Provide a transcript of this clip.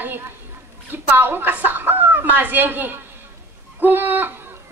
Hi kipak um ka sa mama ziang hi. Kum